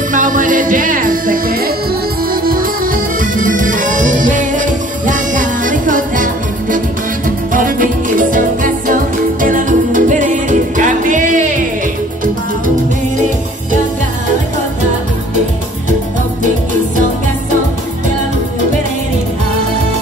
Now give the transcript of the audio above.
Mau dance, oke? Ganti.